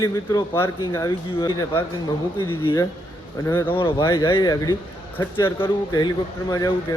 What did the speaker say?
મિત્રો, પાર્કિંગ આવી ગયું એને પાર્કિંગમાં મૂકી દીધી છે અને હવે તમારો ભાઈ જાય છે આગળ. ખચ્ચર કરવું કે હેલિકોપ્ટરમાં જવું કે.